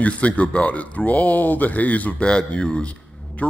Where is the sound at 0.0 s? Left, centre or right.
Left.